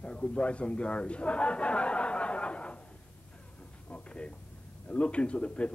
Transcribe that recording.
I could buy some garri. Okay. Look into the paper.